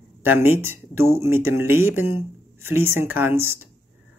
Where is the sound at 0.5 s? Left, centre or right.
Centre.